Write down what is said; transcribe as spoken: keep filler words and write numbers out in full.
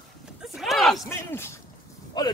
Das reicht! Mensch! Alter.